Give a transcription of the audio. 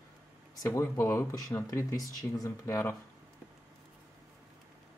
Всего их было выпущено 3000 экземпляров.